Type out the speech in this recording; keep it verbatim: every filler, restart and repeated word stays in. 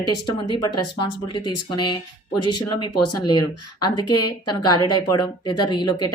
ఇష్టం ఉంది, but responsibility తీసుకునే పొజిషన్లో మీ పర్సన్ లేరు. అందుకే తను గార్డెడ్ అయిపోవడం లేదా రీలొకేట్.